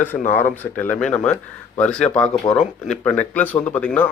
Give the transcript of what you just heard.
And Aram set எல்லாமே நம்ம வரிசையாக பார்க்க போகிறோம். இப்போ நெக்லஸ் வந்து பார்த்திங்கன்னா